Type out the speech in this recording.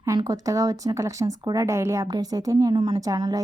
And కొత్తగా వచ్చిన collections కూడా డైలీ అప్డేట్స్ అయితే నేను మన ఛానల్లో.